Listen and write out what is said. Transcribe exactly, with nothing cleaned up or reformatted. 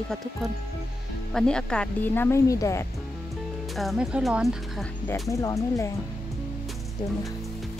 ค่ะทุกคน วันนี้อากาศดีนะไม่มีแดด เอ่อไม่ค่อยร้อนค่ะ แดดไม่ร้อนไม่แรง เดี๋ยวนี้